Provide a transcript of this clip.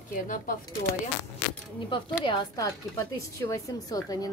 На повторе. Не повторе, а остатки по 1800 они.